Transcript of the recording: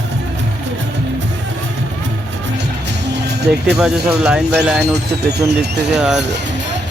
দেখতে পাচ্ছ সব line by line উঠছে পেছন দিক থেকে। আর।